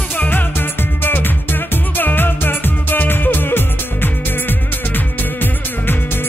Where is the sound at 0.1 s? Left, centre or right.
Left.